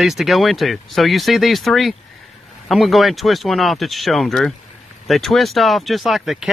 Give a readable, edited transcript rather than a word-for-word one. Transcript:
These to go into. So you see these three? I'm gonna go ahead and twist one off to show them, Drew. They twist off just like the